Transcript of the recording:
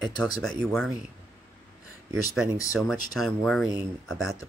It talks about you worrying. You're spending so much time worrying about the